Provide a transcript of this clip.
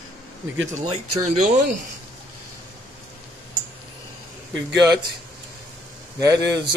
Let me get the light turned on. We've got, that is